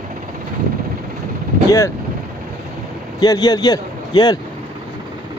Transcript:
Gel. Gel gel gel. Gel.